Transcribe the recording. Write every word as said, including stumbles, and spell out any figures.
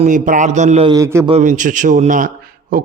మీ ప్రార్థనలో ఏకీభవించుచు ఉన్నా.